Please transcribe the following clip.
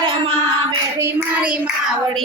માં બેઠી મારી માવડી.